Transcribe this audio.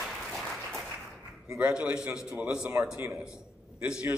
Congratulations to Alyssa Martinez, this year's